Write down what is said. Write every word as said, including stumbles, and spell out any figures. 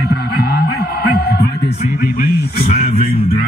Pra cá, vai descendo em mim. Seven.